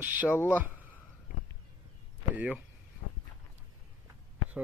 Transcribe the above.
Mashallah. Aiyo.